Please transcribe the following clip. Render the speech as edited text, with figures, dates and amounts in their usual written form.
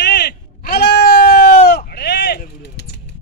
Hello.